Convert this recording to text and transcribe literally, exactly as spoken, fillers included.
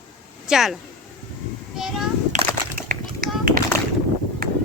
ચાલો.